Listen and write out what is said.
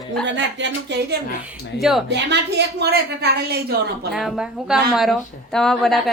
હું તને અત્યારનું કહી દે ને. જો. બેમાંથી એક મળે તો તારે લઈ જવાનો પલંગ. ના બા, હું કામ મારો તમારા બધા.